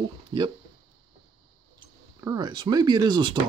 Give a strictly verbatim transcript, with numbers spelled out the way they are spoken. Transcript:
Yep. All right, so maybe it is a Stahl.